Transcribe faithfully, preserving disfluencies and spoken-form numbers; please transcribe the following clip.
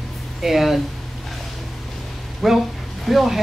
And, well, Bill